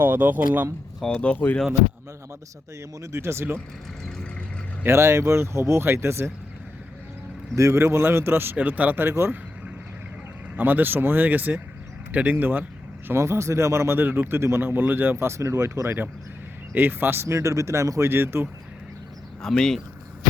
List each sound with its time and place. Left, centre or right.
0.0 s speech: right
1.0 s speech: centre
3.0 s speech: right
4.9 s speech: right
7.5 s speech: right
8.5 s speech: right
9.0 s speech: right
10.6 s speech: right
13.1 s speech: right
14.0 s speech: right
16.7 s speech: right
17.3 s speech: right
18.1 s speech: right
19.4 s speech: centre